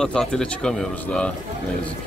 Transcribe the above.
Tatile çıkamıyoruz daha ne yazık ki.